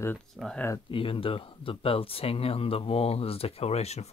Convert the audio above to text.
I had even the belts hanging on the wall as decoration.